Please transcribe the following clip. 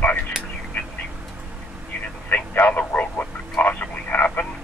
You didn't think down the road what could possibly happen?